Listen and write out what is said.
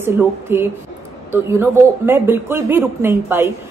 लोग थे, तो वो मैं बिल्कुल भी रुक नहीं पाई।